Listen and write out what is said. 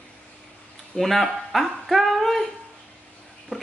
Una... ¡Ah, caray! ¿Por